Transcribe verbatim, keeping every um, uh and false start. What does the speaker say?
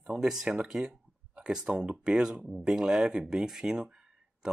Então, descendo aqui, a questão do peso, bem leve, bem fino.